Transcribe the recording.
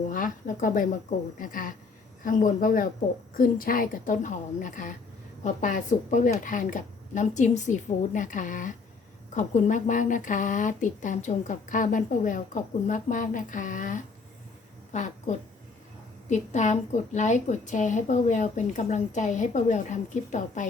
ว แล้วก็ใบมะกรูดนะคะ ข้างบนป้าแววโปะขึ้นช่ายกับต้นหอมนะคะ พอปลาสุกป้าแววทานกับน้ำจิ้มซีฟู้ดนะคะ ขอบคุณมากๆนะคะ ติดตามชมกับข้าวบ้านป้าแววขอบคุณมากๆนะคะ ฝากกด ติดตามกดไลค์กดแชร์ให้ป้าแววเป็นกำลังใจให้ป้าแววทำคลิปต่อไป